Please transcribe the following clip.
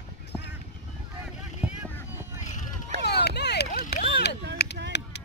Come on, mate, well done.